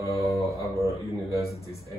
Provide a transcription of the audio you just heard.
Our universities.